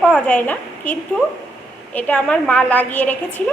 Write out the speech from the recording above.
পাওয়া যায় না, কিন্তু এটা আমার মা লাগিয়ে রেখেছিল।